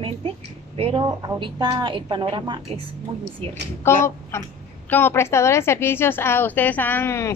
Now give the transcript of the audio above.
Pero ahorita el panorama es muy incierto. Como prestadores de servicios, ¿a ustedes han